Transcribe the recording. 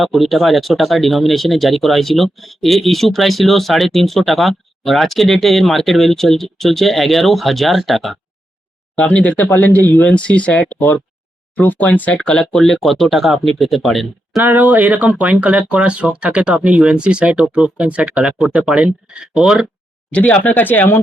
20 টাকা আর 100 টাকার ডিনোমিনেশনে জারি করা হয়েছিল। এর ইস্যু প্রাইস ছিল 350 টাকা আর আজকে ডেটে এর মার্কেট ভ্যালু চলছে 11,000 টাকা। তো আপনি দেখতে পারলেন যে ইউএনসি সেট ওর proof coin set collect করলে কত টাকা আপনি পেতে পারেন। আপনারও এরকম কয়েন কালেক্ট করার শখ থাকে তো আপনি ইউএনসি সেট ও proof coin set collect করতে পারেন। ওর যদি আপনার কাছে এমন